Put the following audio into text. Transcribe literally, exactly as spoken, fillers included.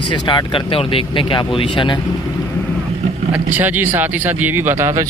इसे स्टार्ट करते हैं और देखते हैं क्या पोजीशन है। अच्छा जी, साथ ही साथ ये भी बताता।